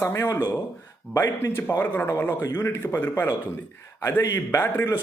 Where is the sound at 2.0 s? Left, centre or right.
Left.